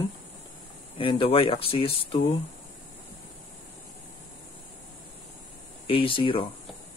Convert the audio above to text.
And the y-axis to A0.